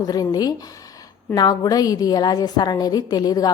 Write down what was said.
కుదిరింది. నాకు కూడా ఇది ఎలా చేస్తారనేది తెలియదు.